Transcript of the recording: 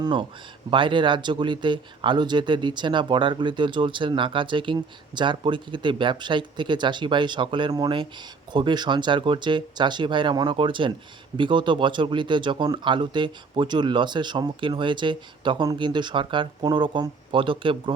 বাইরের রাজ্যগুলিতে আলু যেতে দিচ্ছে না, বর্ডারগুলিতে চলছে নাকা চেকিং, যার পরিপ্রেক্ষিতে ব্যবসায়িক থেকে চাষি ভাই সকলের মনে ক্ষোভের সঞ্চার করছে। চাষি ভাইরা মনে করছেন, বিগত বছরগুলিতে যখন আলুতে প্রচুর লসের সম্মুখীন হয়েছে, তখন কিন্তু সরকার কোনো রকম পদক্ষেপ গ্রহণ।